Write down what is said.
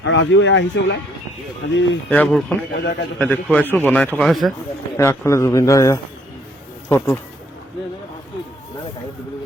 আৰু আজিও এয়া আহিছে ওলাই আজি। এয়া ভোৰখন দেখুৱাইছোঁ, বনাই থকা হৈছে। এয়া আগফালে জুবিনদাৰ এয়া ফটো।